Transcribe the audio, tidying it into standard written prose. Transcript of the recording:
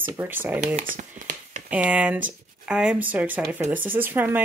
Super excited. And I am so excited for this. This is from my